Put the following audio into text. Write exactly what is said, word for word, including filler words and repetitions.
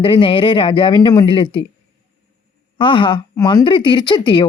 മന്ത്രി നേരെ രാജാവിന്റെ മുന്നിലെത്തി. ആഹാ, മന്ത്രി തിരിച്ചെത്തിയോ?